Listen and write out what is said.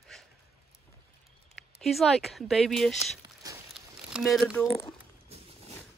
He's like babyish, mid-adult.